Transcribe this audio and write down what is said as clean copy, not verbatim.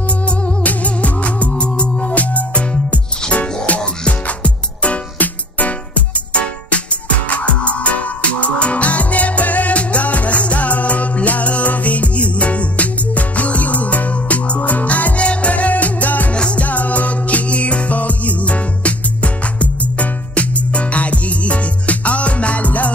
I never gonna stop loving you, you, you. I never gonna stop care for you. I give all my love.